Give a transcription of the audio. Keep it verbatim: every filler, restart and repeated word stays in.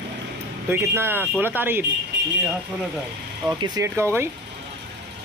तो ये कितना, सोलह तार है ये भी? ये हाँ सोलह तार। और किस रेट का होगा ये?